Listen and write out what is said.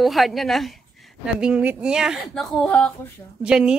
Kuha niya na. Nabingwit niya. Nakuha ko siya. Janine.